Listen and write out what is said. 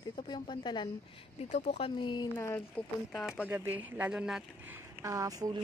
Dito po yung pantalan. Dito po kami nagpupunta paggabi, lalo na full.